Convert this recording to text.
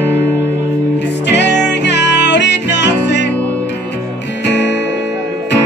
Staring out at nothing.